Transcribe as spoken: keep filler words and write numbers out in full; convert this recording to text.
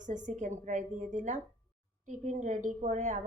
Chicken fry দিয়ে দিলাম। Tiffin ready করে আবার।